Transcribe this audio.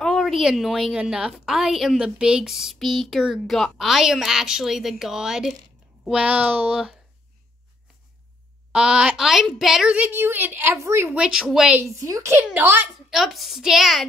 Already annoying enough. I am the big speaker god. I am actually the god. Well, I'm better than you in every which ways. You cannot upstand.